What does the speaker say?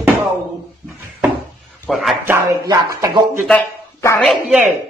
Kau. Kurang ajar ya, tegok jete. Kareh ye.